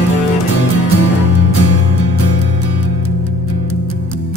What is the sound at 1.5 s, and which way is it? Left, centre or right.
Music, left.